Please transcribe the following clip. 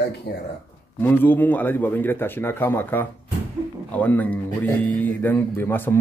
Ɗakin yara. Mun zo mun Alhaji Babangida tashi na kama ka a wannan wuri dan bai ma san.